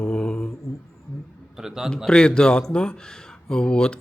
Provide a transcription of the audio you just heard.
Придатна. Придатна. От.